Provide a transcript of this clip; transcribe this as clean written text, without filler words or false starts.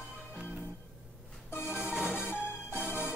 (no speech)